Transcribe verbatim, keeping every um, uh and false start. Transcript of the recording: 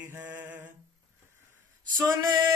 है। सुन।